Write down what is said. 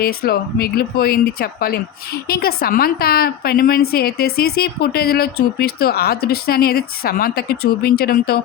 ప్లేస్లో మిగిలిపోయింది చెప్పాలి. ఇంకా సమంత పని మనిషి అయితే సీసీ ఫుటేజ్లో చూపిస్తూ ఆ దృశ్యాన్ని అయితే సమంతకి చూపించడంతో.